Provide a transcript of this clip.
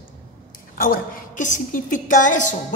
Ahora, ¿qué significa eso?